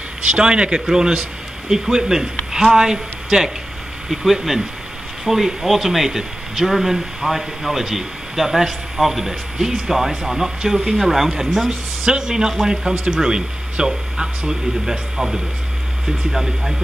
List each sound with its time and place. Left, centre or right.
0.2 s a man's voice: right; by 11.3 s centre
12.0 s a man's voice: right